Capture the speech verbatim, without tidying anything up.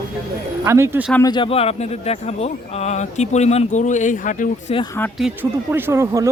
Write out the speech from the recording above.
আমি একটু সামনে যাব আর আপনাদের দেখাবো আহ, কি পরিমাণ গরু এই হাটে উঠছে। হাটটি ছোট পরিসর হলেও।